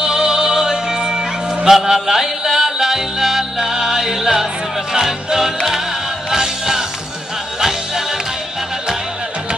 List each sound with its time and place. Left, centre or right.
0.0 s music: right
1.7 s music: centre
6.3 s music: centre